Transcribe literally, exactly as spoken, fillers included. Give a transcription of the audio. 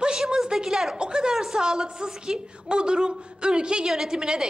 Başımızdakiler o kadar sağlıksız ki bu durum ülke yönetimine de